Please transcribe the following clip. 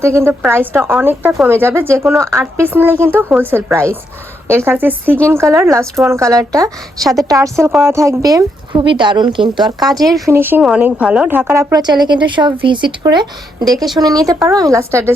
কিন্তু প্রাইসটা অনেকটা কমে যাবে। যে কোনো 8 পিস নিলে কিন্তু হোলসেল প্রাইস। এর থাকছে sea green colour, last one কালারটা, সাথে টার্সেল করা থাকবে, খুবই দারুণ কিন্তু। আর কাজের ফিনিশিং অনেক ভালো। ঢাকার আপনারা চাইলে কিন্তু সব ভিজিট করে দেখে শুনে নিতে পারো। আমি লাস্ট অ্যাড্রেস।